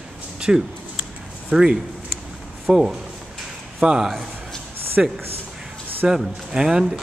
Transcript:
2, 3, 4, 5, 6, 7, and